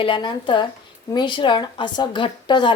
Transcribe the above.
केल्यानंतर मिश्रण असं घट्ट झालं.